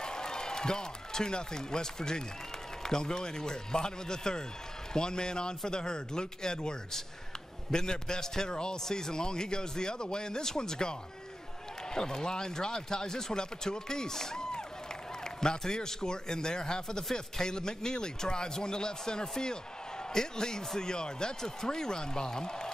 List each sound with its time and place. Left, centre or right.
0.0 s a man's voice: left